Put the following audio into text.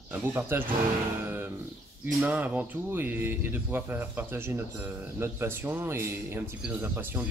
Un beau partage humain avant tout et de pouvoir faire partager notre passion et un petit peu nos impressions.